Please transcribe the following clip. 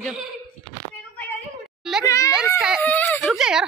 ले, रुक जा यार।